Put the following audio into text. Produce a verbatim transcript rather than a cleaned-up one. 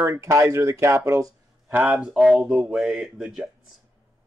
Aaron Kaiser, the Capitals. Habs all the way, the Jets.